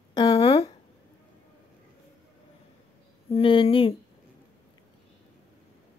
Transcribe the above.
Un menu.